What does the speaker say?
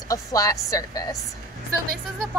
A flat surface. So this is the